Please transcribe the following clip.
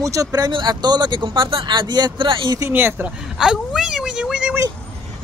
Muchos premios a todos los que compartan a diestra y siniestra. ¡Ay, uy, uy, uy, uy!